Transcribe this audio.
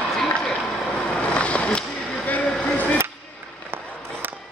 Teach it. You see if you're better at 250.